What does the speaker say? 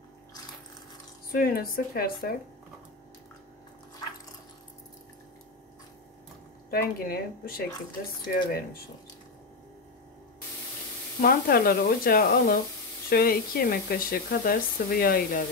Suyunu sıkarsak rengini bu şekilde suya vermiş olur. Mantarları ocağa alıp şöyle 2 yemek kaşığı kadar sıvı yağ ilave.